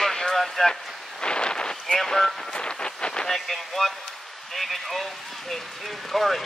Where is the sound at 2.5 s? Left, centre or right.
Left.